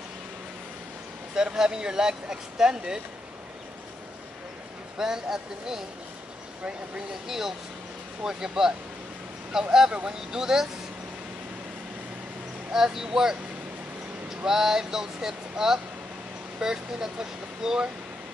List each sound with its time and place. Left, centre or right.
1.3 s speech: centre
4.9 s speech: centre
7.2 s speech: centre
12.7 s speech: centre